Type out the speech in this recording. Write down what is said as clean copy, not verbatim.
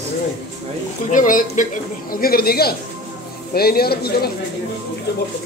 कुलचे बड़े हल्के कर दी क्या? मैं नहीं आ रहा कुलचे।